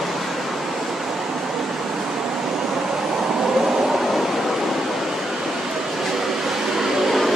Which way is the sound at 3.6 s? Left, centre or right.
Centre.